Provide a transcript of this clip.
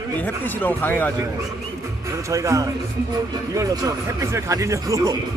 이 햇빛이 너무 강해가지고. 그래서 저희가 이걸로 좀 햇빛을 가리려고.